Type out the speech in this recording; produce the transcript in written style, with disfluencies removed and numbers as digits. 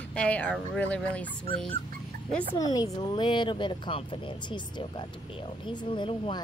They are really, really sweet. This one needs a little bit of confidence. He's still got to build. He's a little whiny.